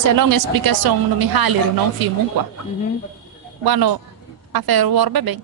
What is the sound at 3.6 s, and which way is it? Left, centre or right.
A woman's voice, right.